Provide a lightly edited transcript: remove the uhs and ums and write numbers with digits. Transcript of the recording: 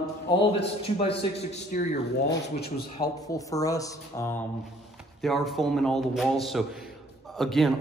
All of its 2x6 exterior walls, which was helpful for us. They are foam in all the walls. So again,